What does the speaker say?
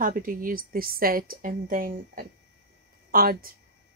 Happy to use this set and then add.